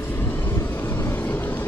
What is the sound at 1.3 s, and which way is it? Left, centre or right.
Vehicle, left.